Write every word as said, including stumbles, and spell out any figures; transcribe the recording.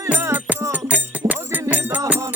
এত অগ্নি দহন।